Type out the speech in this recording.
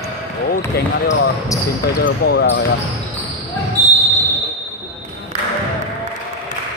好勁啊！呢個面對咗個波㗎佢啊！